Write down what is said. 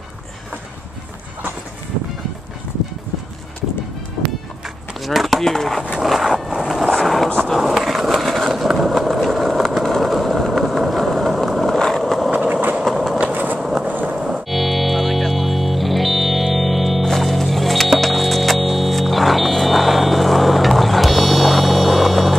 And right here, some more stuff. I like that line.